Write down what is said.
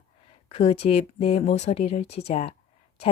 그 집 네 모서리를 치자.